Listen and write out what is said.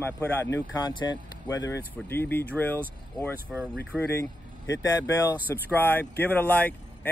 I put out new content, whether it's for DB drills or it's for recruiting. Hit that bell, subscribe, give it a like.